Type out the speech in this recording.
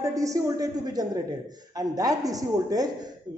The DC voltage to be generated, and that DC voltage